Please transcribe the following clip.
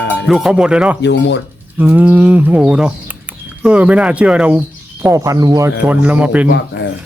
ลูกเขาหมดเลยเนาะ อยู่หมด อืมโอ้เนาะเออไม่น่าเชื่อนะพ่อพันธุ์วัวชนแล้วมาเป็น เออ